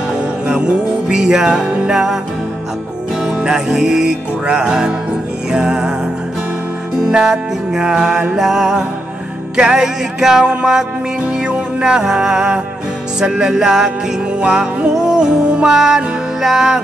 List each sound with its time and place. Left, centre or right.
0.1 s music: centre
3.3 s music: centre
7.1 s music: centre